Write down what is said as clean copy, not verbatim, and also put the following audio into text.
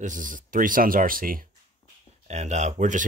This is Three Sons RC, and we're just